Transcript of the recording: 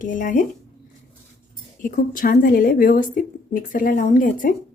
आहे. हे खूप छान झालेलं आहे. व्यवस्थित मिक्सरला लावून घ्यायचं आहे.